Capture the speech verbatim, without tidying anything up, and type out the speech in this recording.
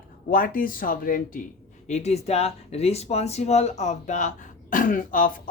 What is sovereignty? It is the responsible of the of.